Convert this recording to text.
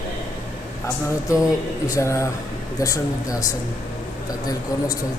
আপনারা তো যারা দেশের মধ্যে আছেন, তাদের কর্মস্থল।